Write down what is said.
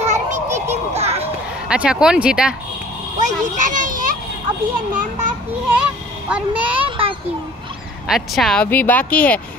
धार्मिक की टीम का। अच्छा, कौन जीता? कोई जीता नहीं है, अभी ये मैम बाकी है और मैं बाकी हूँ। अच्छा, अभी बाकी है।